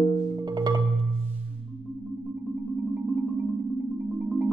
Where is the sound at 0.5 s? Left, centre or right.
Centre.